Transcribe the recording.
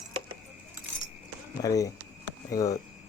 మరి ఇగో.